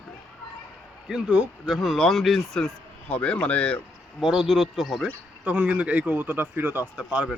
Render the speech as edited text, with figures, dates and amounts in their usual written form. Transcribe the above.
কিন্তু যখন long distance হবে, মানে বড় দূরত্ব হবে, তখন কিন্তু এই কবুতরটা ফেরত আসতে পারবে।